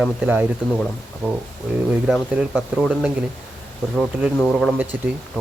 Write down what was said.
ഗ്രാമത്തിൽ 1001 കുളം. അപ്പോൾ ഒരു ഗ്രാമത്തിൽ ഒരു 10 റോഡുണ്ടെങ്കിൽ ഒരു റോട്ടിലൊരു 100 കുളം വെച്ചിട്ട്.